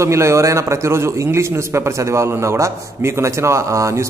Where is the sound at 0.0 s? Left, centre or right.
Right.